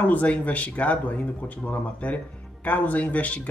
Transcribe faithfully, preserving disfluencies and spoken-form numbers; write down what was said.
Carlos é investigado, ainda continua na matéria, Carlos é investigado.